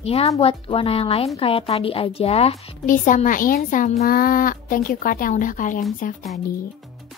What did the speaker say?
Ya, buat warna yang lain kayak tadi aja, disamain sama thank you card yang udah kalian save tadi.